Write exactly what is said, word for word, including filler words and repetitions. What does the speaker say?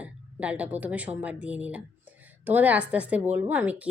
ডালটা প্রথমে সোমবার দিয়ে নিলাম। তোমাদের আস্তে আস্তে বলবো আমি কী।